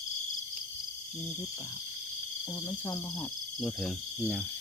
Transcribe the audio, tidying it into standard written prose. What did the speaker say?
มีหรือเปล่า โอ้ มันส่องบ่ฮอด บ่ถึง ยัง